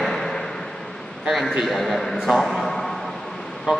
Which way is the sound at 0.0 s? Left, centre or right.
Centre.